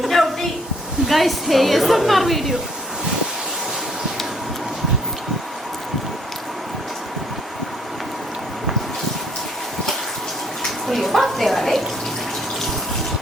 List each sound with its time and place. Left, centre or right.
0.0 s a sound: centre
1.0 s a woman's voice: centre
10.6 s bathtub: centre